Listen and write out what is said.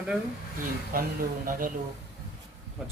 ఈ పండ్లు, నగలు.